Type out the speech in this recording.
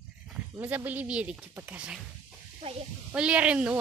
Мы забыли велики показать. Поехали. У Леры.